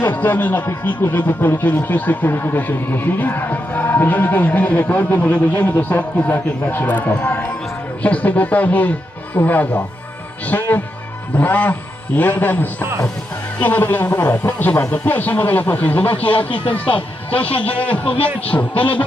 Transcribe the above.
Chcemy na pikniku, żeby polecieli wszyscy, którzy tutaj się zgłosili. Będziemy też bili rekordy, może dojdziemy do setki za jakieś 2-3 lata. Wszyscy gotowi? Uwaga. 3, 2, 1, start. I modele w górę. Proszę bardzo, pierwszy model poszli. Zobaczcie, jaki ten start. Co się dzieje w powietrzu. Tyle.